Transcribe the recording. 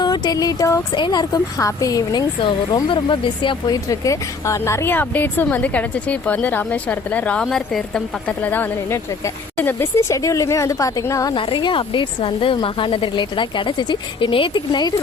Delhi tax எல்லாருக்கும் happy evening. So ரொம்ப ரொம்ப பிஸியாக போயிட்டுருக்கு. நிறைய அப்டேட்ஸும் வந்து கிடச்சிச்சு. இப்போ வந்து ராமேஸ்வரத்தில் ராமர் தீர்த்தம் பக்கத்தில் தான் வந்து நின்றுட்டுருக்கேன். இந்த பிஸ்னஸ் ஷெட்யூல்லையுமே வந்து பார்த்தீங்கன்னா நிறைய அப்டேட்ஸ் வந்து மகாநதி ரிலேட்டடாக கிடச்சிச்சு. நேற்றுக்கு நைட்டு.